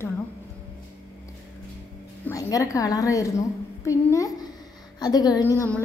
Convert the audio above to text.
ഭയങ്കര കളറായിരുന്നു. പിന്നെ അത് കഴിഞ്ഞ് നമ്മൾ.